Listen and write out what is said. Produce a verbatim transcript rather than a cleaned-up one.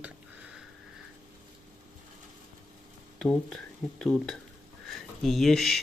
Тут і тут. І є ще.